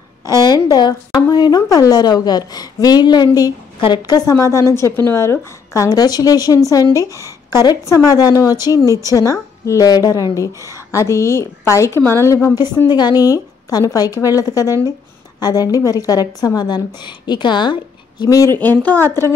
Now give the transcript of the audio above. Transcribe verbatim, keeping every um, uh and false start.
And Ramayanam Pallarao గారు. వీళ్ళండి కరెక్ట్గా సమాధానం చెప్పిన వారు. కంగ్రాచులేషన్స్ అండి. కరెక్ట్ సమాధానం వచ్చి నిచ్చెన లేడర్ అండి. అది పైకి మనల్ని పంపిస్తుంది కానీ తను పైకి వెళ్ళదు కదండి. అదండి మరి కరెక్ట్ సమాధానం. ఇక మీరు ఎంతో ఆత్రంగా.